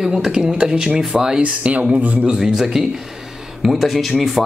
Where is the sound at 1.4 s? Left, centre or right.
Right.